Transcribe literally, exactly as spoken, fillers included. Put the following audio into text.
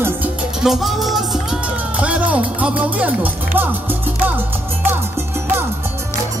Nos vamos, pero aplaudiendo. Va, va, va, va.